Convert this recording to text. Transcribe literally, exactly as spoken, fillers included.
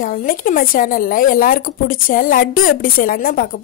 இன்றைக்கி நம்ம சேனலில் எல்லாருக்கும் பிடிச்ச லட்டு எப்படி செய்யலாம்னு தான் பார்க்க.